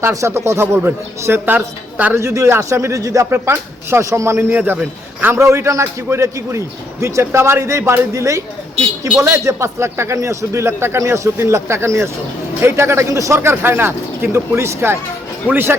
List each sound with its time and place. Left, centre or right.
0.0 s a man's voice: right
2.1 s a man's voice: right
3.2 s a man's voice: right
4.5 s speech: right
5.3 s a man's voice: right